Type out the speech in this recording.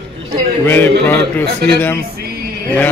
Very proud to see them. Yeah.